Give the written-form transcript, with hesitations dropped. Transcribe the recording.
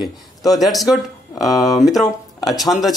તો that's good. મિત્રો, આ છંદ.